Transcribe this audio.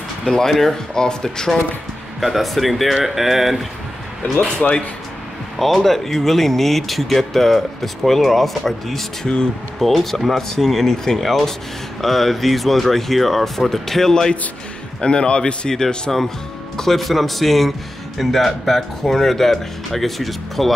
The liner off the trunk, got that sitting there, and it looks like all that you really need to get the spoiler off are these two bolts. I'm not seeing anything else. These ones right here are for the tail lights, and then obviously there's some clips that I'm seeing in that back corner that I guess you just pull